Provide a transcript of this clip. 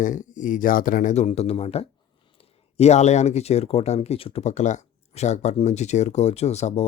ఈ జాతర అనేది ఉంటుందన్నమాట. ఈ ఆలయానికి చేరుకోవటానికి చుట్టుపక్కల విశాఖపట్నం నుంచి చేరుకోవచ్చు.